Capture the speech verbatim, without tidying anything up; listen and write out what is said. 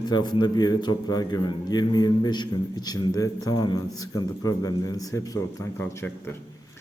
Etrafında bir yere toprağa gömün. yirmi yirmi beş gün içinde tamamen sıkıntı, problemleriniz hepsi ortadan kalkacaktır.